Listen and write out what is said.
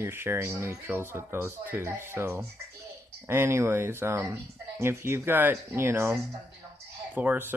You're sharing neutrals with those two. So anyways, if you've got, you know, 4